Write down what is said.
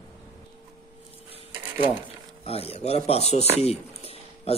Pronto. Aí, agora passou-se mais